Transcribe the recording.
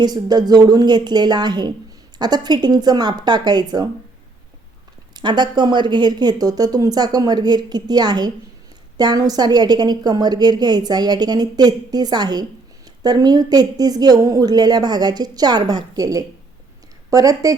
सुद्धा जोडून घेतलेलं आहे. आता फिटिंगचं माप टाकायचं. आता कमरघेर घेतो, तर तुमचा कमरघेर किती आहे त्यानुसार या ठिकाणी कमरघेर घ्यायचा. या ठिकाणी 33 आहे, तर मी 33 घेऊन उरलेल्या भागाचे 4 भाग केले. परत ते